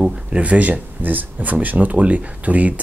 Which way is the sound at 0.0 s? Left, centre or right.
Right.